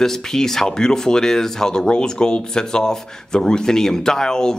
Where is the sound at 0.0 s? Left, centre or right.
Centre.